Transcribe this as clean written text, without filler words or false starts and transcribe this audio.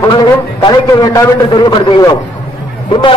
பொருளையும் கலைக்க வேண்டாம் என்று தெரியப்படுத்துகிறோம்.